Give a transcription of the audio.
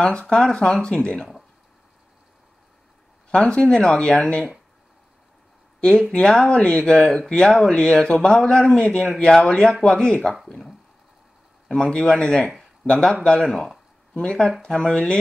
සංස්කාර සංසිඳෙනවා. සංසිඳෙනවා කියන්නේ ඒ ක්‍රියාවලිය ස්වභාව ධර්මයේ තියෙන ක්‍රියාවලියක් වගේ එකක් වෙනවා. මං කියවන්නේ දැන් ගඟක් ගලනවා. මේකත් හැම වෙලේම.